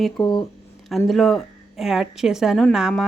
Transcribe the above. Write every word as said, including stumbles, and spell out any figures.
మీకు అందులో యాడ్ చేశాను. నామా.